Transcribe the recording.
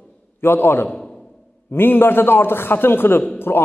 Yod olib, 1000 martadan ortiq xatm qilib Qur'on.